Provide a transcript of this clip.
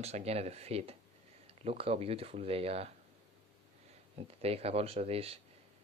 Once again, the feet. Look how beautiful they are. And they have also this